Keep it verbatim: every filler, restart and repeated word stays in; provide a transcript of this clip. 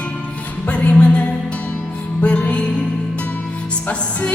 Бери мене, бери, спаси.